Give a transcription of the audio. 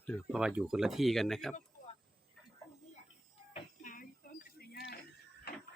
เพราะว่าอยู่คนละที่กันนะครับ